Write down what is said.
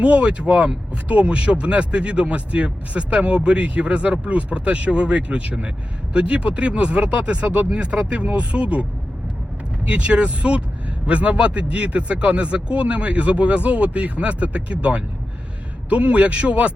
Відмовить вам в тому, щоб внести відомості в систему "Оберіг" і в Резерв Плюс про те, що ви виключені, тоді потрібно звертатися до адміністративного суду і через суд визнавати дії ТЦК незаконними і зобов'язувати їх внести такі дані. Тому, якщо у вас